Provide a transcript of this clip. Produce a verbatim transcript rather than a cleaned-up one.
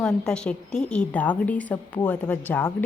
ಅಂತ ಶಕ್ತಿ ಈ ದಾಗಡಿ ಸೊಪ್ಪು ಅಥವಾ ಜಾಗಡಿ.